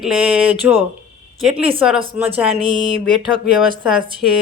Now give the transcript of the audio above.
એટલે જો કેટલી સરસ મજાની બેઠક વ્યવસ્થા છે.